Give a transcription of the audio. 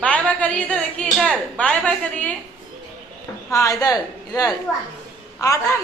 Bye bye करिए, इधर देखिए, इधर बाय बाय करिए। हाँ इधर इधर आटा।